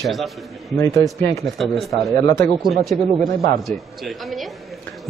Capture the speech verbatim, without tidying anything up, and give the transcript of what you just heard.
Się zawsze uśmiecham. No i to jest piękne w tobie, stary. Ja dlatego, kurwa, ciebie lubię najbardziej. A mnie?